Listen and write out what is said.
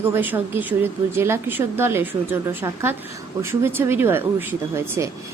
বেগমের সঙ্গে শরীয়তপুর জেলা কৃষক দলের সৌজন্য সাক্ষাৎ ও শুভেচ্ছা বিনিময় অনুষ্ঠিত হয়েছে।